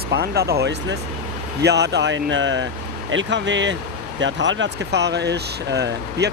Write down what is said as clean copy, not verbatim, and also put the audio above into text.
Bahnwärterhäusles. Hier hat ein LKW, der talwärts gefahren ist, Bier.